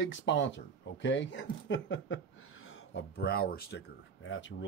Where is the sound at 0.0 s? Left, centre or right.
Left.